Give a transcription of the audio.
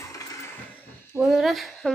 বন্ধুরা।